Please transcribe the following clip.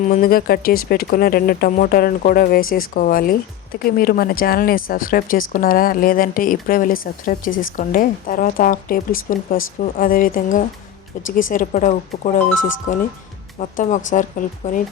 ముందుగా కట్ చేసి పెట్టుకున్న 2 టమోటాలను కూడా వేసేసుకోవాలి. అందుకే మీరు మన ఛానల్ని సబ్స్క్రైబ్ చేసుకున్నారా లేదంటే ఇప్పుడే వెళ్ళి సబ్స్క్రైబ్ చేసేసుకోండి. తర్వాత half table spoon పసుపు, అదేవిధంగా రుచికి సరిపడా ఉప్పు కూడా వేసేసుకొని మొత్తం ఒకసారి కలుపుకొని.